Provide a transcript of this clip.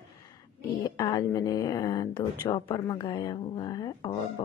ये आज मैंने 2 चॉपर मंगाया हुआ है और।